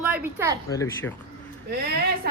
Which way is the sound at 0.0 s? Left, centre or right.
Centre.